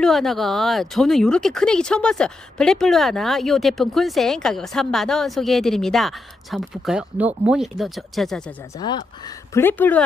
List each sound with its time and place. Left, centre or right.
0.0 s speech: centre
8.7 s speech: centre